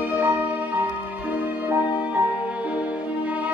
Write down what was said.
(no speech)